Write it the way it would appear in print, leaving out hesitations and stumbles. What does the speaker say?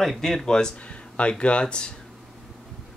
What I did was I got